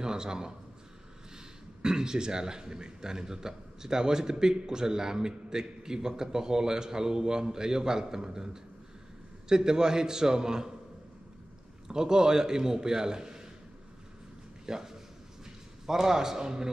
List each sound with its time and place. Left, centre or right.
0.0 s a man's voice: centre
1.8 s a man's voice: centre
9.5 s a man's voice: centre
11.9 s a man's voice: centre
14.7 s a man's voice: centre